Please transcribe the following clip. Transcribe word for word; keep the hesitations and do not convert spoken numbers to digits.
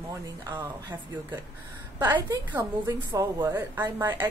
Morning I'll have yogurt. But I think uh, moving forward, I might.